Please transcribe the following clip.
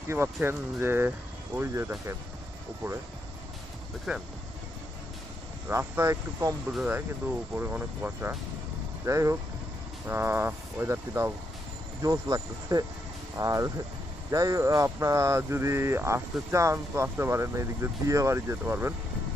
কি পাচ্ছেন যে ওই যে দেখেন উপরে দেখছেন, রাস্তা একটু কম বোঝা যায় কিন্তু উপরে অনেক কুয়াশা। যাই হোক, ওয়েদারটি তাও জোস লাগতেছে। আর যাই, আপনারা যদি আসতে চান তো আসতে পারেন, এদিক দিয়ে বাড়ি যেতে পারবেন।